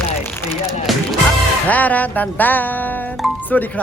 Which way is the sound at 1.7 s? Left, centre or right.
Centre.